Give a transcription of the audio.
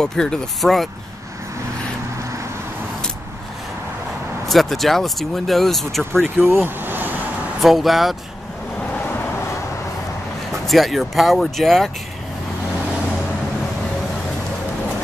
Up here to the front. It's got the jalousie windows, which are pretty cool. Fold out. It's got your power jack.